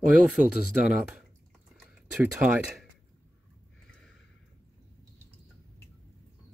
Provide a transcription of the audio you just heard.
Oil filter's done up too tight.